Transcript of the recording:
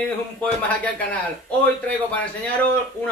Un jueves más aquí al canal. Hoy traigo para enseñaros una